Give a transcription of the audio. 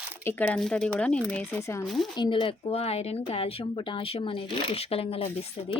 ఇక్కడ అంతది కూడా నేను వేసేసాను. ఇందులో ఎక్కువ iron, calcium, potassium అనేది పుష్కలంగా లభిస్తుంది.